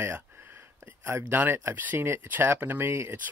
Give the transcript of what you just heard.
I've done it. I've seen it. It's happened to me. It's